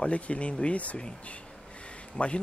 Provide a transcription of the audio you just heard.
Olha que lindo isso, gente. Imagina.